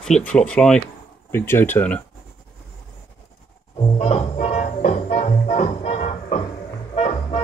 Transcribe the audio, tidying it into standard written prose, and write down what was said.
Flip Flop Fly, Big Joe Turner.